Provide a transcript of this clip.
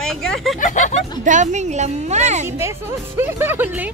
My God. Daming laman. 20 pesos only.